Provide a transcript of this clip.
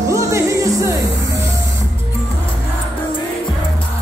Let me hear you sing.